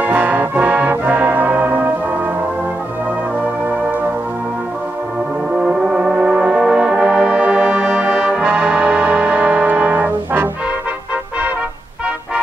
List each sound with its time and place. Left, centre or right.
0.0 s music: right
5.6 s brass instrument: centre